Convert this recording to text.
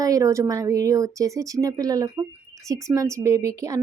ఈరోజు మన వీడియో వచ్చేసి చిన్నపిల్లలకు 6 మంత్స్ బేబీకి.